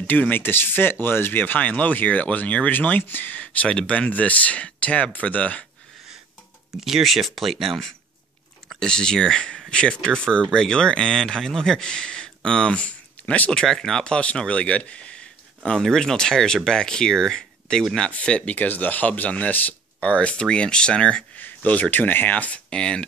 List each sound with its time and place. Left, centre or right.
0.0 s speech: left
1.4 s speech: left
6.8 s speech: centre
8.6 s speech: centre
12.7 s a sound: left
13.7 s speech: centre
15.7 s speech: centre
21.9 s speech: left
22.7 s speech: centre